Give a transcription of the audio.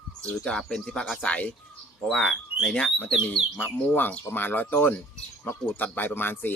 หรือจะเป็นที่พักอาศัย เพราะว่าในเนี้ยมันจะมีมะม่วงประมาณ100ต้นมะกรูดตัดใบประมาณ